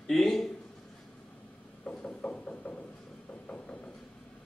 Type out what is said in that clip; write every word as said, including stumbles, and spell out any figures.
E.